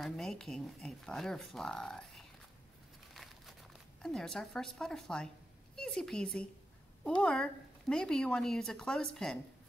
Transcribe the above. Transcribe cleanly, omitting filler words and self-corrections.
Are making a butterfly. And there's our first butterfly. Easy peasy. Or maybe you want to use a clothespin.